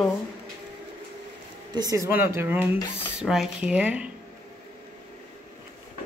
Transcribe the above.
This is one of the rooms right here.